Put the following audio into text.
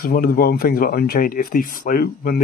This is one of the wrong things about Unchained. If they float when